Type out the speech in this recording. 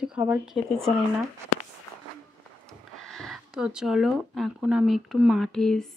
খাবার খেতে চায় না। তো চলো এখন আমি একটু মাঠে।